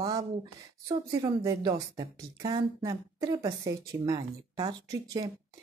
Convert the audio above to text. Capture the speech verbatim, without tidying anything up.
Glavu, s obzirom da je dosta pikantna, treba seći manje parčiće.